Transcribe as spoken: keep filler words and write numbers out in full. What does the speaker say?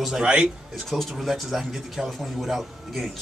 It's like Right? As close to relaxed as I can get to California without the games.